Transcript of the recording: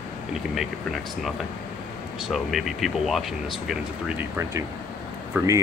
And you can make it for next to nothing. So maybe people watching this will get into 3D printing. For me,